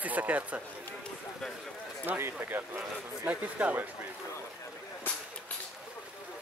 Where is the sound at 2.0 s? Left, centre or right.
Right.